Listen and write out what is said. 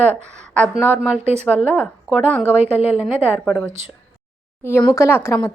Abnormalities వల్ల కూడా అంగవైకల్యాలు అనేది ఏర్పడవచ్చు. ఎముకల అక్రమత.